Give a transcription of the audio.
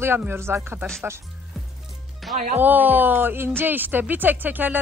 Duyamıyoruz arkadaşlar. Oo, ince işte, bir tek tekerler.